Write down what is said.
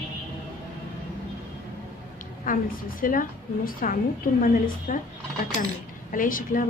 اعمل سلسلة ونص عمود طول ما أنا لسه بكمل، الاقي شكلها.